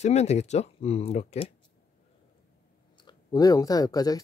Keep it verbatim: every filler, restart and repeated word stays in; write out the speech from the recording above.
쓰면 되겠죠? 음, 이렇게. 오늘 영상 여기까지 하겠습니다.